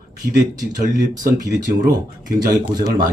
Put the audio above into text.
비대증, 전립선 비대증으로 굉장히 고생을 많이.